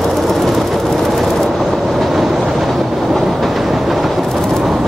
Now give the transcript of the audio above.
(no speech)